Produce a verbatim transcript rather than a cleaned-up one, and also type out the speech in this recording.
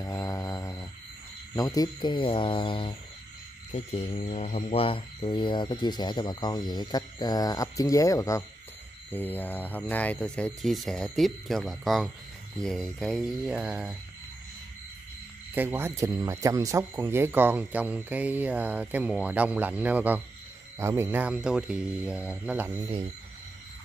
À, nói tiếp cái à, cái chuyện hôm qua tôi có chia sẻ cho bà con về cách ấp trứng dế bà con. Thì hôm nay tôi sẽ chia sẻ tiếp cho bà con về cái cái quá trình mà chăm sóc con dế con trong cái cái mùa đông lạnh đó bà con. Ở miền Nam tôi thì nó lạnh thì.